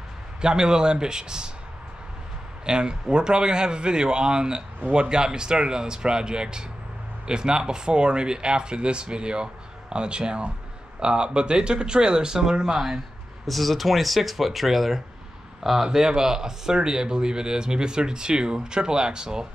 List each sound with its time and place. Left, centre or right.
0.4 s speech: centre
2.6 s speech: right
13.5 s speech: centre